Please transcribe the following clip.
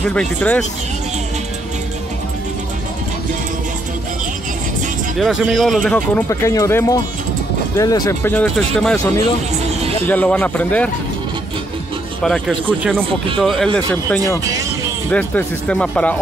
2023. Y ahora sí, amigos, los dejo con un pequeño demo del desempeño de este sistema de sonido. Y ya lo van a aprender para que escuchen un poquito el desempeño de este sistema para